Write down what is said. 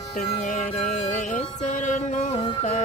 रे शरणों का।